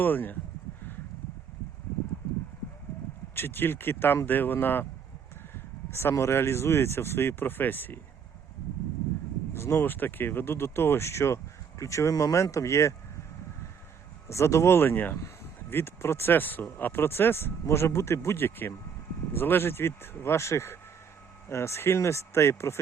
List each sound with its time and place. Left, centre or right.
0.0 s speech: left
3.3 s speech: left
5.9 s speech: left
9.5 s speech: left
14.3 s speech: left
14.8 s speech: left